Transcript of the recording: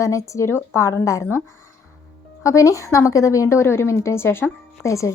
തന്നെ ഇച്ചിരി ഒരു പാടുണ്ടായിരുന്നു. അപ്പോൾ ഇനി നമുക്കിത് വീണ്ടും ഒരു മിനിറ്റിന് ശേഷം തേച്ച്.